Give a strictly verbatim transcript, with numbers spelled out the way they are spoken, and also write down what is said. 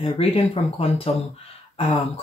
A reading from Quantum um,